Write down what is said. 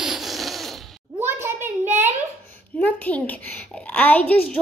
What happened, ma'am? Nothing. I just